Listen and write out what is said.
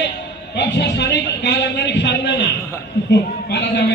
बा फिसा सानै गालांनानै खारनाङा बारा जाबाय।